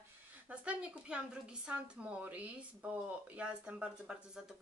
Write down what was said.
Następnie kupiłam drugi St. Moriz, bo ja jestem bardzo, bardzo zadowolona.